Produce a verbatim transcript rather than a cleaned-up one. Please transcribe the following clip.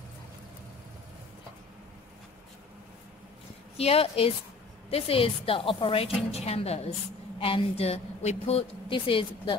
Here is, this is the operating chambers, and uh, we put, this is the